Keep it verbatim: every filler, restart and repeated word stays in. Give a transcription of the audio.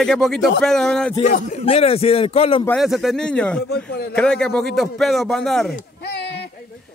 Que poquitos pedos, si, mire, si del colon padece este niño, cree que poquitos pedos va a andar.